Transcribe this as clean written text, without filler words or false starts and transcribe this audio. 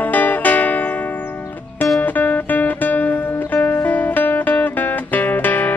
(no speech)